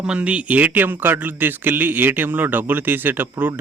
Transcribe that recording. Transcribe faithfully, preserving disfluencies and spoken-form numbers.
మంది ఏటీఎం కార్డులు తీసుకెళ్లి ఏటీఎంలో డబ్బులు తీసేటప్పుడు.